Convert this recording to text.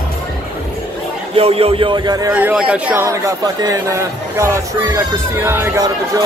Yo, yo, yo, I got Ariel, I got Sean, I got fucking, I got Autry, I got Christina, I got Joe.